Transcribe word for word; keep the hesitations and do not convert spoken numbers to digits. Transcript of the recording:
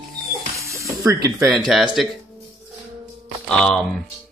Freaking fantastic. Um...